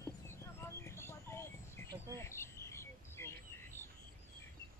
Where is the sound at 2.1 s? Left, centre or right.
Centre.